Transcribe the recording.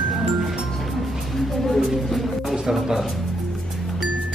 Está ropada.